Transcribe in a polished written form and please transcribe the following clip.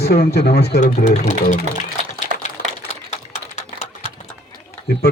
నుంచి నమస్కారం తెలియజేసుకుంటా ఉన్నాను.